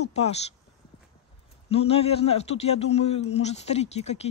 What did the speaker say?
Паш? Ну, наверное, тут, я думаю, может, старики какие.